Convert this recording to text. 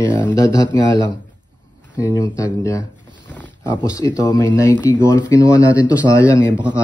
Ayan, dad hat nga lang. Ayan yung tag niya. Tapos ito, may Nike Golf. Kinuha natin to, sayang eh. Baka